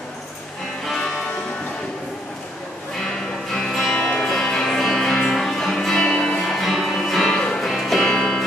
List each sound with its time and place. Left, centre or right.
0.8 s music: centre
3.5 s music: centre
7.3 s music: centre
7.6 s music: centre